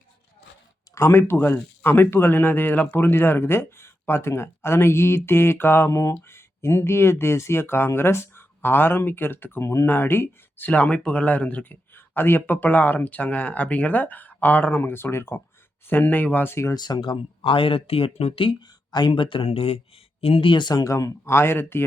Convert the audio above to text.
அமைப்புகள். அமைப்புகள் என்னது? இதெல்லாம் பொருந்தி தான் இருக்குது, பார்த்துங்க. அதனால் இ தே கா மு. இந்திய தேசிய காங்கிரஸ் ஆரம்பிக்கிறதுக்கு முன்னாடி சில அமைப்புகள்லாம் இருந்திருக்கு. அது எப்பப்பெல்லாம் ஆரம்பித்தாங்க அப்படிங்கிறத ஆர்டர் நம்ம இங்கே சொல்லியிருக்கோம். சென்னை வாசிகள் சங்கம் 1852, இந்திய சங்கம் ஆயிரத்தி.